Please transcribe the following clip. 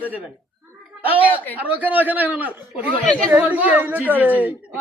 দেবেন। আর ওখানে ওখানে না, জি জি জি।